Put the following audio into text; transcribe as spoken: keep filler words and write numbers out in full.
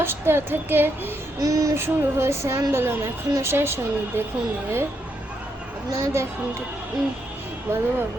দশটা থেকে শুরু হয়েছে আন্দোলন, এখনো শেষ হয়নি। দেখুন, আপনারা দেখুন ভালোভাবে।